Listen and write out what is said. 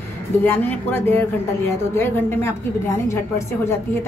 बिरयानी ने पूरा 1.5 घंटा लिया है, तो 1.5 घंटे में आपकी बिरयानी झटपट से हो जाती है।